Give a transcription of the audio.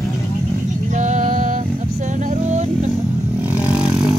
Na, apsa na ron.